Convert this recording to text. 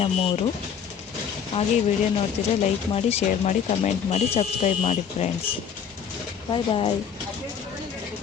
ನಮ್ಮೂರು. ಹಾಗೆ ವಿಡಿಯೋ ನೋಡ್ತಿದ್ರೆ ಲೈಕ್ ಮಾಡಿ, ಶೇರ್ ಮಾಡಿ, ಕಮೆಂಟ್ ಮಾಡಿ, ಸಬ್ಸ್ಕ್ರೈಬ್ ಮಾಡಿ ಫ್ರೆಂಡ್ಸ್. ಬಾಯ್ ಬಾಯ್.